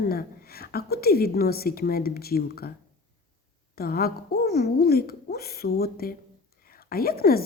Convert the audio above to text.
А куди відносить мед бджілка? Так, у вулик, у соти. А як